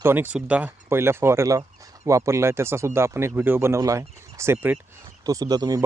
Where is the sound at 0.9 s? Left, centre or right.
Right.